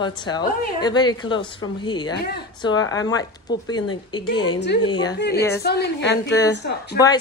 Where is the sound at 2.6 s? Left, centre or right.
Centre.